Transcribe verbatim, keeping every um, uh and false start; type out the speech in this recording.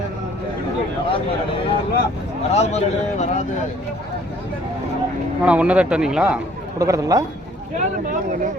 ஆனால் ஒன்று தான் வந்தீங்களா? கொடுக்குறதுங்களா?